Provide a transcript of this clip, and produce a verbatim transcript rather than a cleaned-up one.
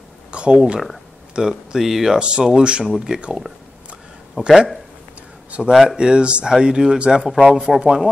colder. The, the uh, solution would get colder. Okay? So that is how you do example problem four point one.